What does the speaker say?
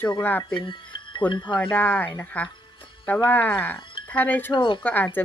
โชคลาภเป็นผลพลอยได้นะคะ แต่ว่าถ้าได้โชคก็อาจจะ